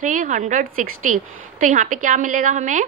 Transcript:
360। तो यहाँ पे क्या मिलेगा हमें?